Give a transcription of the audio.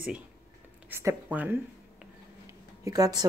Easy. Step 1, you got to